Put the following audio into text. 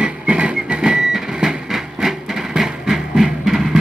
(no speech)